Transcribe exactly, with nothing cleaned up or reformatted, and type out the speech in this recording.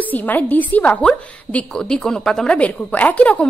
C মানে DC বাহুর দিক দিক অনুপাত আমরা বের করবো। একই রকম।